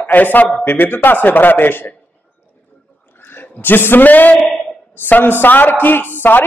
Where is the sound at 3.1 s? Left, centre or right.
Left.